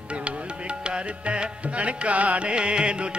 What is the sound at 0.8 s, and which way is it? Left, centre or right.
Music, right.